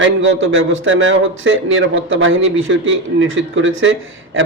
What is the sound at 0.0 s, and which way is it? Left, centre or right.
A man's voice, right.